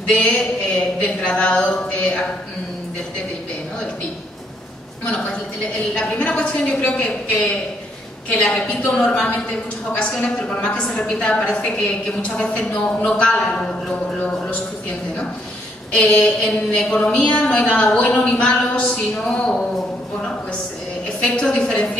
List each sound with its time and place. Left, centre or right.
0.1 s a woman's voice: centre
5.0 s a woman's voice: left
6.3 s a woman's voice: centre
8.4 s a woman's voice: centre
10.5 s a woman's voice: centre
16.4 s a woman's voice: centre
21.2 s a woman's voice: centre